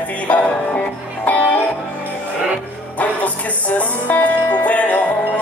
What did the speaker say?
Fever. With those kisses, deeper when you hold.